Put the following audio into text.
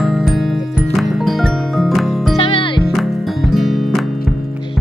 下面那里。